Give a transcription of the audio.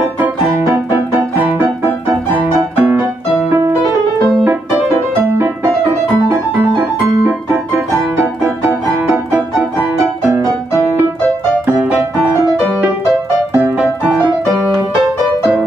(no speech)